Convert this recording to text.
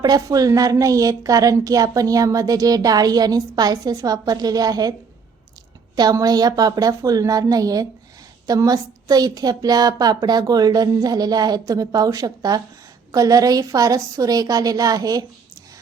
पापड्या फुलणार नाही आहेत, कारण की आपण यामध्ये जे डाळी आणि स्पायसेस वापरलेले आहेत त्यामुळे या पापड्या फुलणार नाही आहेत. तर मस्त इथे आपल्या पापड्या गोल्डन झालेल्या आहेत, तुम्ही पाहू शकता. कलरही फारच सुरेख आलेला आहे.